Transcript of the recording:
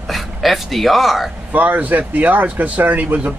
FDR? As far as FDR is concerned, he was a